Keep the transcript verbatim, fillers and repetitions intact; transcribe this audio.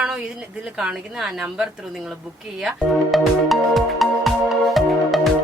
ആണോ ഇതിൽ ഇതിൽ കാണിക്കുന്ന ആ നമ്പർ ത്രൂ നിങ്ങൾ ബുക്ക് ചെയ്യുക.